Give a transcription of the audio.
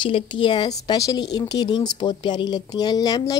लगती है, स्पेशली इनकी रिंग्स बहुत प्यारी लगती हैं। लैमलाइट।